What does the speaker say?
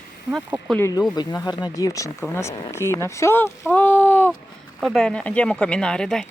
Вона коколі любить, вона гарна дівчинка, вона спокійна. Все, о, va bene, andiamo a camminare, dai.